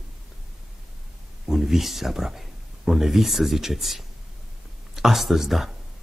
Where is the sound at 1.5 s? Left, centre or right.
Centre.